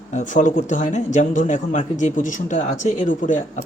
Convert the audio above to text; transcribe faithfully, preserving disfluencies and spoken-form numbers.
Follow করতে হয় না। যেমন ধরুন এখন মার্কেট যে পজিশনটা আছে এর উপরে।